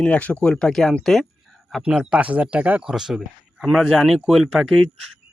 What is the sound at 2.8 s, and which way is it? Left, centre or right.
Speech, centre.